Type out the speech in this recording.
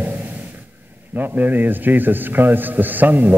Not merely is Jesus Christ the Son